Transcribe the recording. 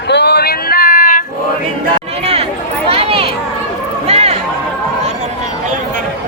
Govinda.